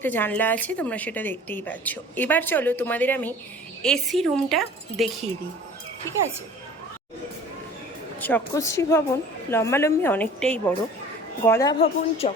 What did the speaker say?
জানলা আছে, তোমরা সেটা দেখতেই পাচ্ছ। এবার চলো তোমাদের আমি এসি রুমটা দেখিয়ে দিই, ঠিক আছে? চক্রশ্রী ভবন লম্বালম্বি অনেকটাই বড়। গদা ভবন।